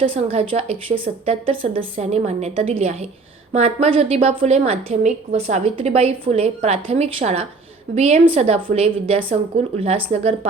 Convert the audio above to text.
संघाच्या 177 सदस्यांनी मान्यता दिली आहे. महात्मा ज्योतिबा फुले माध्यमिक व सावित्रीबाई फुले प्राथमिक शाळा, BM Sadafule विद्यासंकुल, उल्हासनगर.